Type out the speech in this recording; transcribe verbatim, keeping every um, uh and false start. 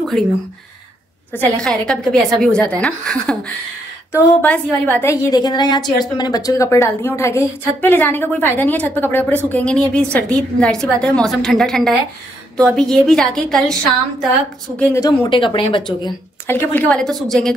खड़ी हूँ तो चलें, खैर है, कभी कभी ऐसा भी हो जाता है ना। तो बस ये वाली बात है। ये देखें ज़रा, यहाँ चेयर्स पे मैंने बच्चों के कपड़े डाल दिए उठा के। छत पे ले जाने का कोई फ़ायदा नहीं है, छत पे कपड़े वपड़े सूखेंगे नहीं, अभी सर्दी जाहिर सी बात है, मौसम ठंडा ठंडा है, तो अभी ये भी जाके कल शाम तक सूखेंगे जो मोटे कपड़े हैं बच्चों के, हल्के फुल्के वाले तो सूख जाएंगे।